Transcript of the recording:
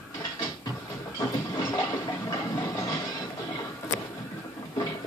(no speech)